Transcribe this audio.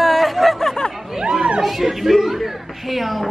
Hey y'all.